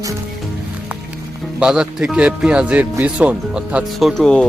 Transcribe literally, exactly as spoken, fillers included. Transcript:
বাজার থেকে পেঁয়াজের বিছন অর্থাৎ ছোট।